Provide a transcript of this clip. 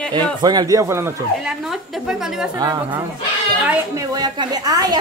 ¿Fue en el día o fue en la noche? En la noche, después cuando iba a hacer el boxeo. Ay, me voy a cambiar. Ay,